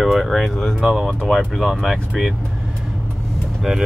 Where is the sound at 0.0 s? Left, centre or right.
Centre.